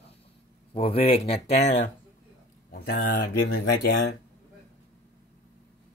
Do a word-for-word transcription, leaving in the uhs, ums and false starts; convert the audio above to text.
Faut vivre avec notre temps, là. On est en deux mille vingt et un.